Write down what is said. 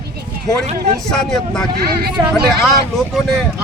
થોડીક ઇન્સાનિયત નાખી અને આ લોકોને.